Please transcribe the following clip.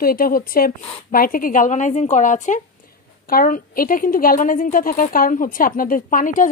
এটা হচ্ছে বাইরে থেকে গ্যালভানাইজিং করা আছে, কারণ এটা কিন্তু গ্যালভানাইজিংটা থাকার কারণ হচ্ছে আপনাদের পানিটা